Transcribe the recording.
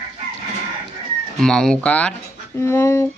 মৌকার।